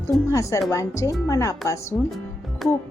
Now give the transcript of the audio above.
तुम्हा सर्वांचे मनापासून खूप.